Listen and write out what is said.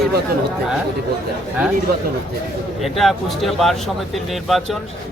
নির্বাচন হচ্ছে, যদি বলতেন, কি নির্বাচন হচ্ছে? এটা কুষ্টিয়া বার সমিতির নির্বাচন।